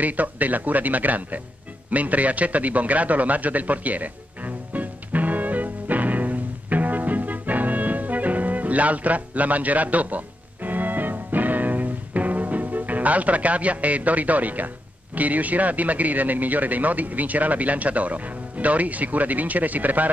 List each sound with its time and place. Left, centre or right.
0.0 s speech: right
1.9 s a sound: right
15.1 s speech: right